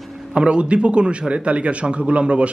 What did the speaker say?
আমরা উদ্দীপক অনুসারে তালিকার সংখ্যাগুলো আমরা।